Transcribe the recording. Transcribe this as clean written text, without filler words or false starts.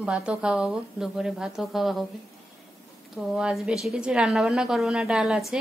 ভাতও খাওয়াবো, দুপুরে ভাতও খাওয়া হবে। তো আজ বেশি কিছু রান্না বান্না করবো না, ডাল আছে।